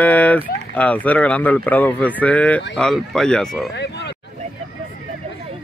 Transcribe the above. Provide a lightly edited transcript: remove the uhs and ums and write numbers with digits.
A 0 ganando el Prado FC al Payaso.